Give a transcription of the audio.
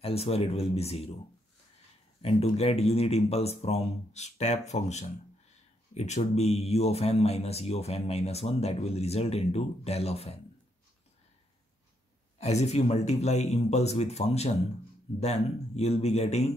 Elsewhere it will be 0. And to get unit impulse from step function, it should be u of n minus u of n minus 1, that will result into del of n. As if you multiply impulse with function, then you will be getting